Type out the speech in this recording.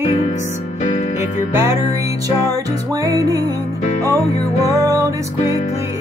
If your battery charge is waning, oh, your world is quickly.